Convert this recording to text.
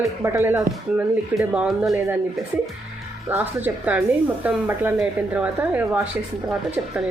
బట్టలు ఎలా వస్తుందని, లిక్విడ్ బాగుందో లేదా అని చెప్పేసి లాస్ట్లో చెప్తాను అండి. మొత్తం బట్టలన్నీ అయిపోయిన తర్వాత, వాష్ చేసిన తర్వాత చెప్తాను.